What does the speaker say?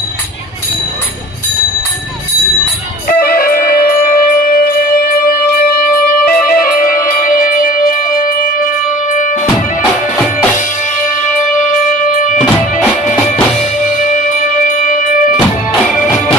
(no speech)